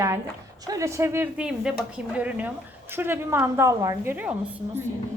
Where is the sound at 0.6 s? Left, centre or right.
Centre.